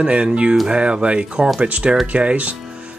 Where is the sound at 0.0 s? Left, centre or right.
Right.